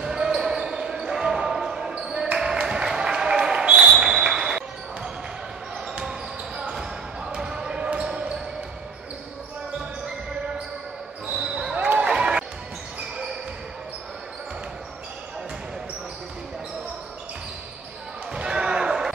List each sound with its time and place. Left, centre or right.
0.0 s basketball bounce: centre
2.3 s a sound: centre
4.3 s basketball bounce: centre
11.3 s basketball bounce: centre
11.8 s basketball bounce: right
12.1 s basketball bounce: centre
18.3 s basketball bounce: centre